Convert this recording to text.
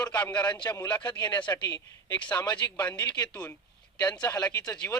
कामगारांच्या मुलाखत घेण्यासाठी एक सामाजिक बांधिलकीतून त्यांचं हलाखीचं जीवन.